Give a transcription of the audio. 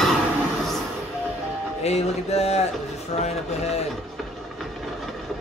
Hey, look at that! There's a shrine up ahead.